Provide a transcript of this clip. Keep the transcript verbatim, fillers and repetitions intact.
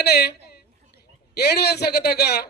ఏడు వేల సగతగా.